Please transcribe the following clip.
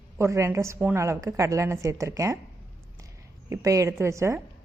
ஒரு 2.5 ஸ்பூன் அளவுக்கு கடலெண்ணெய் சேர்த்துருக்கேன். இப்போ எடுத்து வச்ச